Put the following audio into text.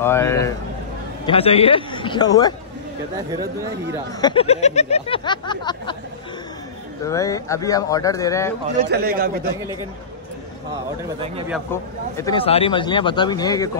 और क्या चाहिए, क्या हुआ? कहता है हीरा तो है हीरा। तो भाई अभी हम ऑर्डर दे रहे हैं और ऑर्डर आपको बताएंगे, ये चलेगा अभी तो। लेकिन हाँ ऑर्डर बताएंगे अभी आपको। इतनी सारी मछलियाँ पता भी नहीं है कि कौन।